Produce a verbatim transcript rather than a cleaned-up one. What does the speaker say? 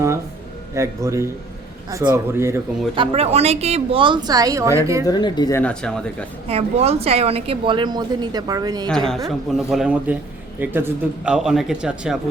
এক ভরি, সোয়া ভরি এরকম ওইটার তারপরে মধ্যে। অনেকেই বল চাই, অনেকে ধরনের ডিজাইন আছে আমাদের কাছে। হ্যাঁ, বল চাই, অনেকে বলের মধ্যে নিতে পারবেন এই হ্যাঁ হ্যাঁ টাইপের। সম্পূর্ণ বলের মধ্যে। একটা যদি অনেকে চাচ্ছে আপু।